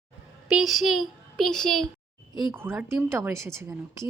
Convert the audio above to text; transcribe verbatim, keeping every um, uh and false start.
পিসি, পিসি। এই ঘোড়ার ডিমটা আবার এসেছে কেন? কি?